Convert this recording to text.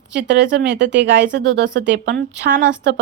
चितळेचं मिळतं, ते गाईचं दूध असतं, ते पण छान असतं.